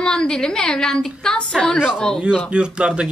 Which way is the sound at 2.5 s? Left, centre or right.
Right.